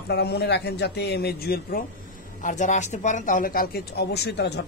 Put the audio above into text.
আপনারা মনে রাখেন যাতে MS Jewel pro. আর যারা আসতে পারেন তাহলে কালকে অবশ্যই তারা।